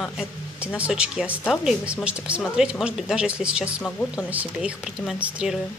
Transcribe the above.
Эти носочки я оставлю, и вы сможете посмотреть. Может быть, даже если сейчас смогу, то на себе их продемонстрирую.